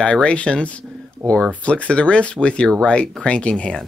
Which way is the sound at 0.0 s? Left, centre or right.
Left.